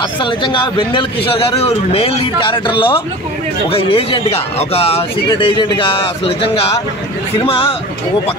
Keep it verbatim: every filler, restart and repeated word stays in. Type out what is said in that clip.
అసలు నిజంగా వెన్నెల కిషోర్ గారు main lead character లో ఒక ఏజెంట్ గా, ఒక సీక్రెట్ ఏజెంట్ గా అసలు నిజంగా సినిమా ఒక.